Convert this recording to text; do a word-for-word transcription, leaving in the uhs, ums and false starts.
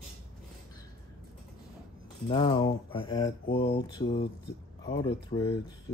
Now I add oil to the outer threads.